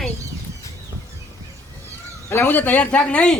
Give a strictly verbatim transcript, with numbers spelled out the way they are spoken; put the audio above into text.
એટલે હું તો તૈયાર થાક નહીં.